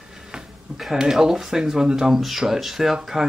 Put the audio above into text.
Okay, I love things when they're damp stretch. They have kind